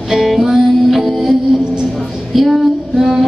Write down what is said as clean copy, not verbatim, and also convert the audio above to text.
One lift your.